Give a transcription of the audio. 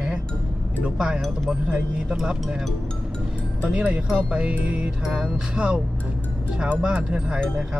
เห็นดูป้ายครับตำบลเทิดไทยยินดีต้อนรับนะครับ ตอนนี้เราจะเข้าไปทางเข้า ชาวบ้านเทิดไทยนะครับ